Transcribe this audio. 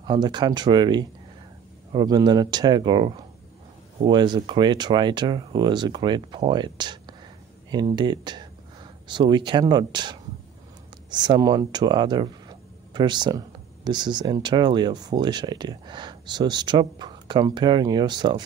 On the contrary, Rabindranath Tagore was a great writer, who was a great poet indeed. So we cannot someone to other person. This is entirely a foolish idea. So stop comparing yourself.